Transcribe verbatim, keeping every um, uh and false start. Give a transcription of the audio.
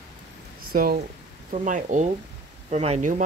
So for my old, for my new